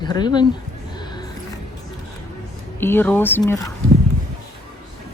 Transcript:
Гривень. І розмір.